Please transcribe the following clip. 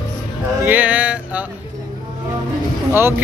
ये है ओके।